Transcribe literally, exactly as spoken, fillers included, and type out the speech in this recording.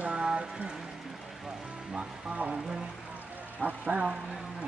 Side of town. My father, I found.